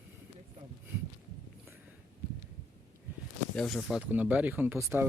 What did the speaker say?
Я вже фатку на берег он поставив.